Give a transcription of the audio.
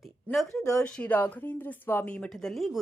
ನಗರದ ಶ್ರೀ ರಾಘವೇಂದ್ರ ಸ್ವಾಮಿ ಮಠದಲ್ಲಿ.